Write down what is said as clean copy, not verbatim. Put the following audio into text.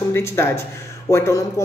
como identidade. Ou então o nome.